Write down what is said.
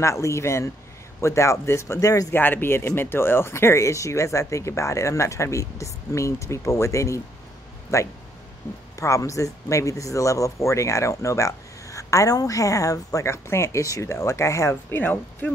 Not leaving without this. But there's got to be a mental health care issue as I think about it. I'm not trying to be just mean to people with any like problems. Maybe this is a level of hoarding I don't know about. I don't have like a plant issue though. Like I have, you know, a few.